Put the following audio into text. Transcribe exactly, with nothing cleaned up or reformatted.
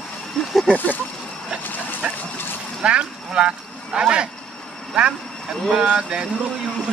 Lam. Là. Lam. Lam. Happy birthday to you.